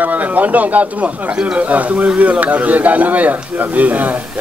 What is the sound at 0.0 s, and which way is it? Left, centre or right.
A man's voice, right.